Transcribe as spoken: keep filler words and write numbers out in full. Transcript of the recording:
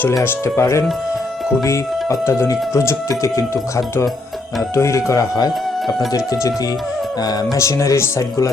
চলে আসতে পারেন। খুবই অত্যাধুনিক প্রযুক্তিতে কিন্তু খাদ্য তৈরি করা হয়। আপনাদেরকে যদি মেশিনারির সাইটগুলো।